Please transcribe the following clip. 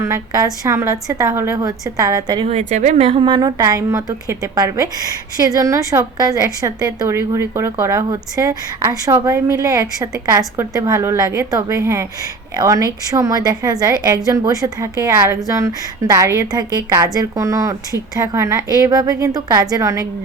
কাজ সামলাচ্ছে, তাহলে হচ্ছে তাড়াতাড়ি হয়ে যাবে, মেহমানও টাইম মতো খেতে পারবে। সেজন্য সব কাজ একসাথে তড়িঘড়ি করে করা হচ্ছে। আর সবাই মিলে একসাথে কাজ করতে ভালো লাগে। তবে হ্যাঁ, অনেক সময় দেখা যায় একজন বসে থাকে, আরেকজন দাঁড়িয়ে থাকে, কাজের কোনো ঠিকঠাক হয় না। এইভাবে কিন্তু কাজের অনেক।